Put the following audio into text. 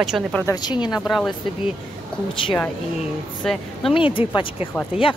Бачу, вони продавчині набрали собі куча і це. Ну, мені дві пачки хватить. Я